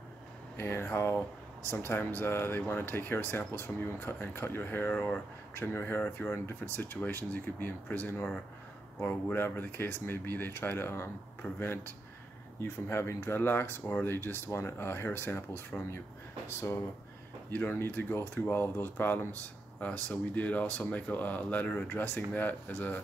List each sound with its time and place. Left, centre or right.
0.6 s speech: left